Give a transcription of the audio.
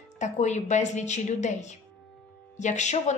такої безлічі людей. Якщо вона